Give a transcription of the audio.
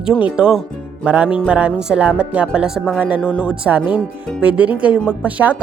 Ito. Maraming maraming salamat nga pala sa mga nanonood sa amin. Pwede rin kayo magpa-shout.